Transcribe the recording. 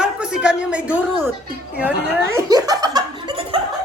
Mahal ko si Kanyo may durot. Yan, yan.